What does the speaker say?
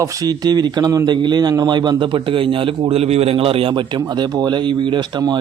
Sheet വിരിക്കണമെന്നുണ്ടെങ്കിൽ ഞങ്ങളുമായി ബന്ധപ്പെട്ട് കഴിഞ്ഞാൽ കൂടുതൽ വിവരങ്ങൾ അറിയാൻ പറ്റും. അതേപോലെ ഈ വീഡിയോ ഇഷ്ടമായി.